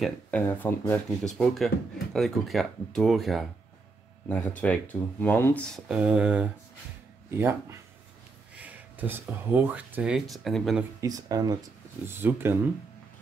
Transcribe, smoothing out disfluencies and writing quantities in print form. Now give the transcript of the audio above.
Van werken gesproken, dat ik ook doorga naar het werk toe. Want ja, het is hoog tijd en ik ben nog iets aan het zoeken.